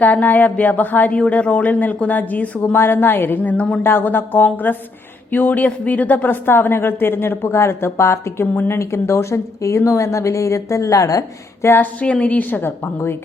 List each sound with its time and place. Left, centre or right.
0.0 s a man's voice: left
2.6 s a woman's voice: left
11.8 s a man's voice: left